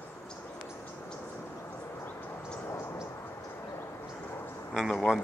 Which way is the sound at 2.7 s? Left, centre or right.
Left.